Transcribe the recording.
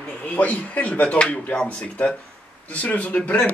Vad i helvete har du gjort i ansiktet? Det ser ut som du bränner.